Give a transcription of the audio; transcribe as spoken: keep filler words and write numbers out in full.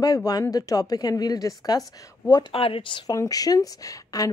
By one the topic and we'll discuss what are its functions and